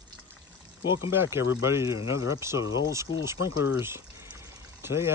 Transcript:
Welcome back, everybody, to another episode of Old School Sprinklers. Today